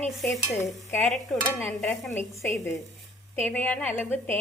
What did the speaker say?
சேர்த்து கேரட்டுடன் நன்றாக மிக்ஸ் செய்து தேவையான அளவு.